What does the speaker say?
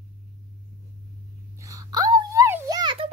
Oh, yeah, the